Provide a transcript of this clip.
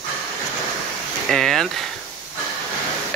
And